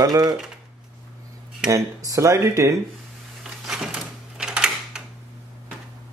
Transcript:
Color and slide it in.